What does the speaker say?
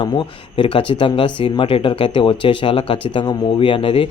మీరు ఖచ్చితంగా సినిమా థియేటర్కి అయితే వచ్చేసేయాలి. ఖచ్చితంగా మూవీ అనేది.